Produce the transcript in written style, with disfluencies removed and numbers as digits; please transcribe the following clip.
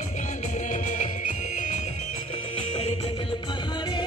अरे जंगल पहाड़े।